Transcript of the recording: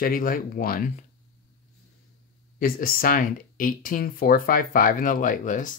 Light 1 is assigned 18455 in the light list.